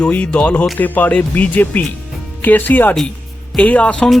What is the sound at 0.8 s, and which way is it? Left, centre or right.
Speech, left.